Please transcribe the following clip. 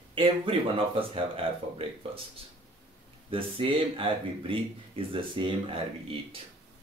Every one of us have air for breakfast. The same air we breathe is the same air we eat.